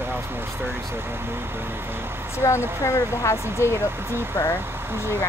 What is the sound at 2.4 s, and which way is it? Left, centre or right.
Speech, left.